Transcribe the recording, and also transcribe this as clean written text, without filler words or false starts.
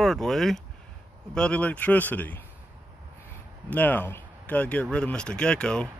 Hard way about electricity. Now, gotta get rid of Mr. Gecko.